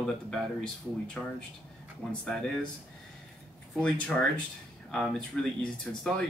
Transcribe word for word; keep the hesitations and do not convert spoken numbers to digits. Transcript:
That the battery is fully charged. Once that is fully charged, um, it's really easy to install.